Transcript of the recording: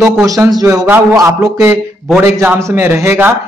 दो क्वेश्चंस जो होगा वो आप लोग के बोर्ड एग्जाम्स में रहेगा।